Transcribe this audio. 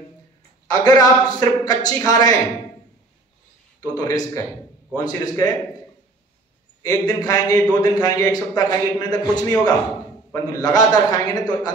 अगर आप सिर्फ कच्ची खा रहे हैं तो रिस्क है। कौन सी रिस्क है? एक दिन खाएंगे, 2 दिन खाएंगे, एक सप्ताह खाएंगे, एक महीने तक कुछ नहीं होगा, परंतु लगातार खाएंगे ना तो।